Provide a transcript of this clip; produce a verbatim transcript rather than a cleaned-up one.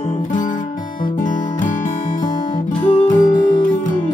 Two.